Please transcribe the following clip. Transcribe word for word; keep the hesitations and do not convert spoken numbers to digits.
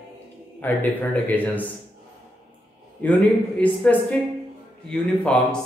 at different occasions. Uni- specific uniforms.